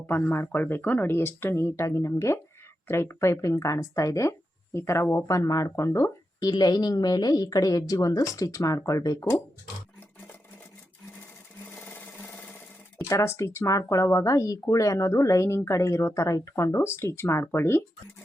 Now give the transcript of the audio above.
Open ಮಾಡ್ಕೊಳ್ಬೇಕು. ನೋಡಿ, ಎಷ್ಟು ನೀಟಾಗಿ ನಮಗೆ ಥ್ರೆಡ್ ಪೈಪಿಂಗ್ ಕಾಣಿಸ್ತಾ ಇದೆ. ಈ ಥರ ಓಪನ್ ಮಾಡಿಕೊಂಡು ಈ ಲೈನಿಂಗ್ ಮೇಲೆ ಈ ಕಡೆ ಎಡ್ಜಿಗೊಂದು ಸ್ಟಿಚ್ ಮಾಡ್ಕೊಳ್ಬೇಕು. ಈ ಥರ ಸ್ಟಿಚ್ ಮಾಡ್ಕೊಳ್ಳೋವಾಗ ಈ ಕೂಳೆ ಅನ್ನೋದು ಲೈನಿಂಗ್ ಕಡೆ ಇರೋ ಥರ ಇಟ್ಕೊಂಡು ಸ್ಟಿಚ್ ಮಾಡ್ಕೊಳ್ಳಿ.